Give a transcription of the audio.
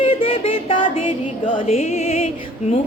দেবে তাদের গলে।